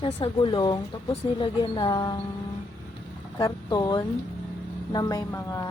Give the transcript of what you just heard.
Siya sa gulong, tapos nilagyan ng karton na may mga